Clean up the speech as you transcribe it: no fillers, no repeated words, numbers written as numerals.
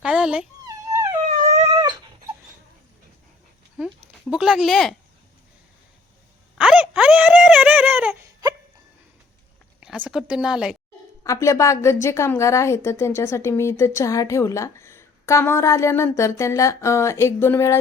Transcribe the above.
काय झालंय? हं? भूक लागली आहे? अरे अरे अरे अरे अरे अरे अरे, हट. असं करतोय नालायक. आपल्या बागेत जे कामगार आहेत तर त्यांच्यासाठी मी इथं चहा ठेवला. कामावर आल्यानंतर त्यांना एक दोन वेळा.